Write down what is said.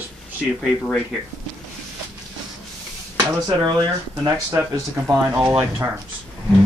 Sheet of paper right here. As I said earlier, the next step is to combine all like terms.